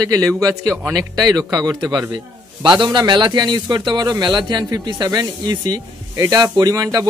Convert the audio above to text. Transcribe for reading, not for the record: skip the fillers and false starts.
থেকে লেবু গাছকে অনেকটাই রক্ষা করতে পারবে। বা তোমরা ম্যালাথিয়ান ইউজ করতে পারো, ম্যালাথিয়ান 57 EC। এটা পরিমাণটা।